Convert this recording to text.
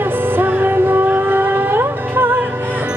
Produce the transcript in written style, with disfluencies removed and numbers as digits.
Со мной.